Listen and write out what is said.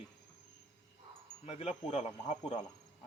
नदीला पूर आला, महापूर आला.